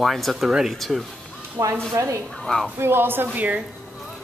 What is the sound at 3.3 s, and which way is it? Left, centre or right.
Speech, right.